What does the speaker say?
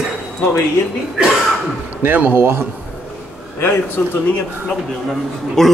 Wat wil je hier bij? Nee, maar gewoon wachten. Ja, ik stond toch niet op het knop doen. Dan...